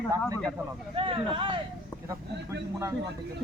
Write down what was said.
ডাকলে ক্যাচাল হবে। এটা খুব বেশি মনে হয় তোমার দেখে।